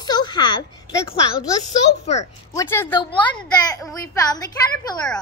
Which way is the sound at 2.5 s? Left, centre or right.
Centre.